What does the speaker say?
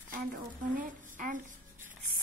And open it and.